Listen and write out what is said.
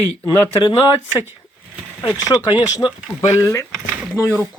На 13. А якщо, звісно, блін, одною рукою.